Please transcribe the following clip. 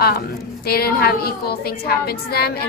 They didn't have equal things happen to them, and